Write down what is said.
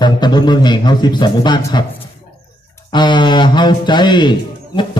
ของตำบลเมืองแหงเฮา12หมู่บ้านครับ เฮาใช้งบ